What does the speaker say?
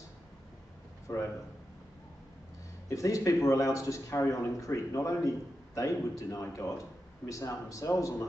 forever. If these people were allowed to just carry on in Crete, not only they would deny God, miss out themselves on the